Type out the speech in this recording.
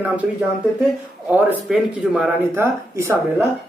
नाम से भी जानते थे, और स्पेन की जो महारानी था इसाबेला।